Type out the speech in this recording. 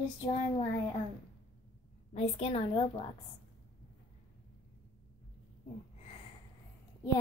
Just drawing my skin on Roblox. Yeah.